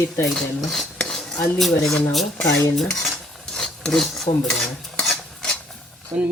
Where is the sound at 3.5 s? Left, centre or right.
Centre.